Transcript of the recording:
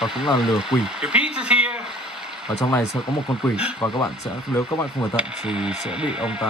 Và cũng là lửa quỷ. Ở trong này sẽ có một con quỷ và các bạn sẽ, nếu các bạn không cẩn thận thì sẽ bị ông ta.